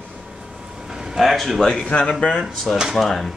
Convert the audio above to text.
I actually like it kind of burnt, so that's fine.